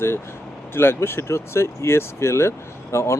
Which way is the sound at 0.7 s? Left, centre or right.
Left.